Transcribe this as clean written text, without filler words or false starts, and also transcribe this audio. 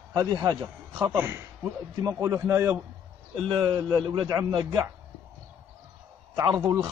هذه حاجة خطر كما نقولوا حنايا الأولاد عمنا كاع تعرضوا.